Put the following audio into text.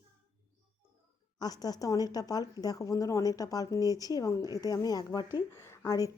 আস্তে আস্তে অনেকটা পাল্প, দেখো বন্ধুরা অনেকটা পাল্প নিয়েছি এবং এতে আমি এক বাটি আর।